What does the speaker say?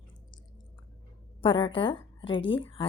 Paratha ready.